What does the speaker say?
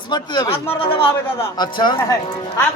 মারতে যাবে? মাছ মারবা যাওয়া হবে দাদা। আচ্ছা। হ্যাঁ।